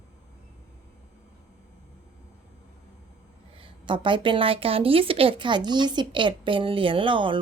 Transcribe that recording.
ต่อไปเป็นรายการที่ 21 ค่ะ 21 เป็นเหรียญหล่อ